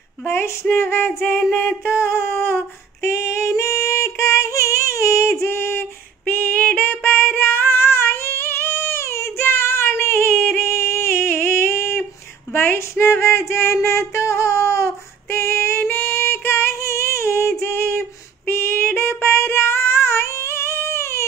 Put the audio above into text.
वैष्णव जन तो तेने कही जे पीड़ पराई जाने रे। वैष्णव जन तो तेने कही जे पीड़ पराई।